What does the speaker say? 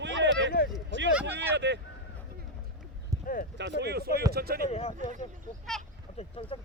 소유해야 돼. 지우 소유해야 돼. 자, 소유, 소유 천천히.